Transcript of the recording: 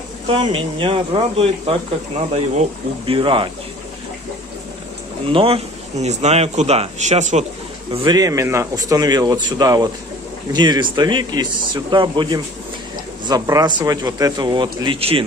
Это меня радует, так как надо его убирать. Но не знаю куда. Сейчас вот временно установил вот сюда вот нерестовик, и сюда будем забрасывать вот эту вот личину.